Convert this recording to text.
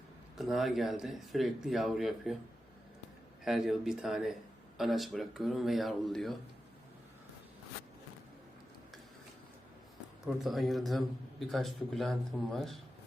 Gına geldi. Sürekli yavru yapıyor. Her yıl bir tane anaç bırakıyorum ve yavruluyor. Burada ayırdığım birkaç sukulentım var.